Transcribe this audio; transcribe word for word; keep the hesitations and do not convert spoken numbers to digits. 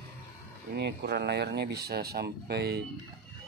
Ini ukuran layarnya bisa sampai.